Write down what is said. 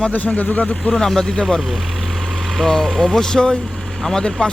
আমাদের সঙ্গে যোগাযোগ করুন, আমরা দিতে পারবো। তো অবশ্যই আমাদের পাশে।